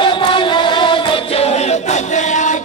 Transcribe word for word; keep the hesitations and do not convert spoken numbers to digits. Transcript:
पल विच।